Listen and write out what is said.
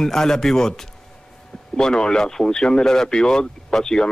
Ala pivot? Bueno, la función del ala pivot básicamente.